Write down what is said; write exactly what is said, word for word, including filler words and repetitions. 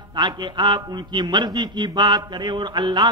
ताकि आप उनकी मर्जी की बात करें और अल्लाह।